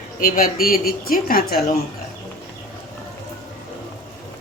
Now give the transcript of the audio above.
এবার দিয়ে দিচ্ছি কাঁচা লঙ্কা।